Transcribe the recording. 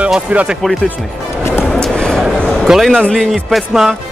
O aspiracjach politycznych. Kolejna z linii Specna.